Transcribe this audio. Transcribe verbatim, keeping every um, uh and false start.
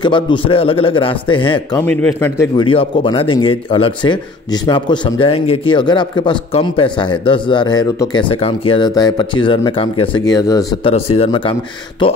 उसके बाद दूसरे अलग अलग रास्ते हैं। कम इन्वेस्टमेंट तो एक वीडियो आपको बना देंगे अलग से, जिसमें आपको समझाएंगे कि अगर आपके पास कम पैसा है, दस हज़ार है तो कैसे काम किया जाता है, पच्चीस हज़ार में काम कैसे किया जाता है, सत्तर अस्सी हज़ार में काम, तो।